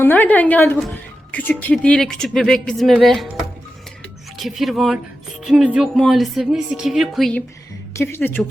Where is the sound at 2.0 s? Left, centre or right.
Centre.